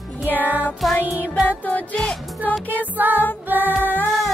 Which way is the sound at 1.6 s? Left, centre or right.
Left.